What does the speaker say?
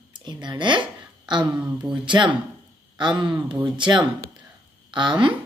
എന്താണ്? അംബുജം. അംബുജം. അം.